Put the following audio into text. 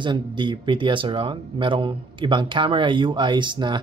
Isn't the prettiest around. Merong ibang camera UIs na.